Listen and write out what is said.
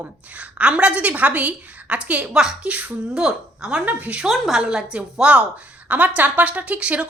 আমরা যদি ভাবি আজকে বাহ কি সুন্দর, আমার না ভীষণ ভালো লাগছে, ওয়াও, আমার চারপাশটা ঠিক সেরকম।